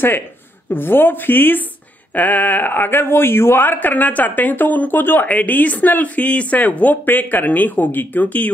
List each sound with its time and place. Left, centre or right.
0.7 s speech: left